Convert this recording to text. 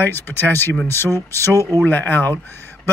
Potassium and salt all let out.